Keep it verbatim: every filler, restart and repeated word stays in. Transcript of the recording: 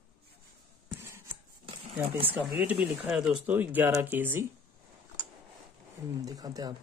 यहाँ पे इसका वेट भी लिखा है दोस्तों ग्यारह के जी, दिखाते हैं आप।